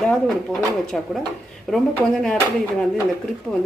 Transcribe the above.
ஏதாவது ஒரு பொருள் வச்சா கூட ரொம்ப கொஞ்ச நேரத்தில் இது வந்து இந்த கிரிப்பு வந்து.